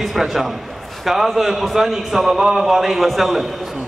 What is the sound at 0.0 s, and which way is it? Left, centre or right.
A man's voice, centre.